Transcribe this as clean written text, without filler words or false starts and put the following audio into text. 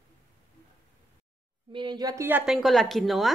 Miren, yo aquí ya tengo la quinoa.